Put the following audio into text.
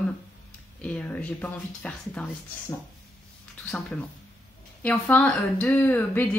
Et j'ai pas envie de faire cet investissement, tout simplement. Et enfin, deux BD.